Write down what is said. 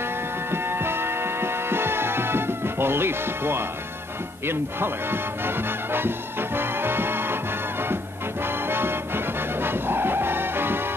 Police Squad in color.